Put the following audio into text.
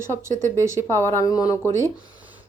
সবচেয়ে বেশি পাওয়ার আমি মনে করি।